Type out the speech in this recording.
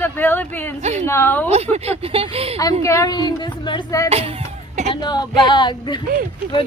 The Philippines. I'm carrying this Mercedes bag. We're